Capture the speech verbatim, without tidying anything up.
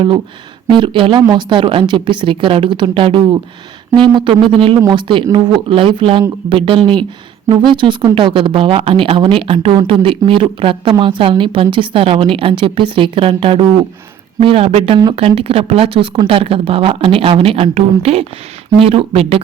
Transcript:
మీరు ఎలా మోస్తారు అని చెప్పి శ్రీకర్ అడుగుతుంటాడు. మేము తొమ్మిది నెలలు మోస్తే నువ్వు లైఫ్ లాంగ్ బిడ్డల్ని నువ్వే చూసుకుంటావు కదా బావా అని అవని అంటూ ఉంటుంది. మీరు రక్త మాంసాలని పంచిస్తారు అవని అని చెప్పి శ్రీకర్ అంటాడు. మీరు ఆ బిడ్డలను కంటికి రెప్పలా చూసుకుంటారు కదా బావా అని అవని అంటూ ఉంటే, మీరు బిడ్డకు.